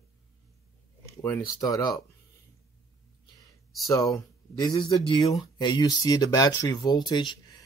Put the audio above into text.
When it start up. So this is the deal, and you see the battery voltage.